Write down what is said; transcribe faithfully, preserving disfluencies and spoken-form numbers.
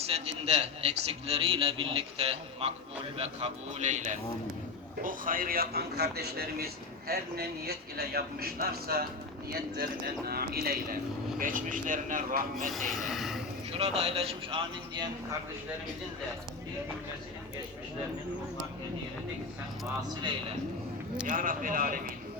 Maksedinde eksikleriyle birlikte makbul ve kabul eyle. Bu hayır yapan kardeşlerimiz her ne niyet ile yapmışlarsa niyetlerine nail eyle. Geçmişlerine rahmet eyle. Şurada el açmış amin diyen kardeşlerimizin de bir cümlesinin geçmişlerinin ruhlarını hediyeledik, sen vasıl eyle. Ya Rabbel Alemin.